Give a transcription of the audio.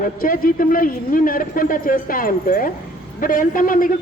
వచ్చే జీతంలో ఇన్ని నడుపుకుంటా చేస్తా ఉంటే ఇప్పుడు ఎంతమ్మా మీకు?